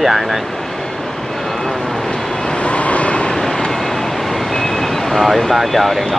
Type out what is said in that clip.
Dài này. Rồi chúng ta chờ đèn đỏ.